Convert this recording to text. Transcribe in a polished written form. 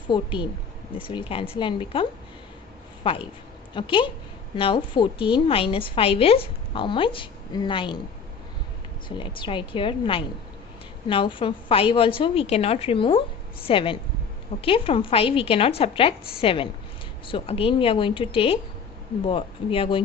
14. This will cancel and become 5. Okay, now 14 minus 5 is how much? 9. So let's write here 9. Now from 5 also we cannot remove 7. Okay, from 5 we cannot subtract 7. So again we are going to